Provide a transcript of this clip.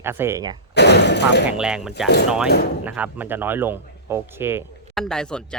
อาเซไงความแข็งแรงมันจะน้อยนะครับ มันจะน้อยลงโอเคท่านใดสนใจ